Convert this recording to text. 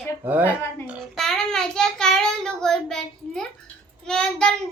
నాన్నమ్మ అయితే కాడలు కోసి పెట్టింది. నేను.